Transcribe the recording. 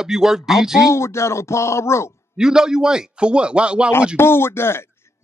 Worth BG. I'm fool with that on Paul Rowe. You know you ain't. For what? Why would you be? I'm fool with that.